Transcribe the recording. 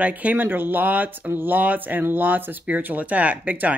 I came under lots and lots and lots of spiritual attack, big time.